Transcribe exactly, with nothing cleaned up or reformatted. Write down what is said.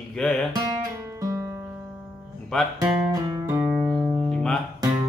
Tiga ya, empat, lima.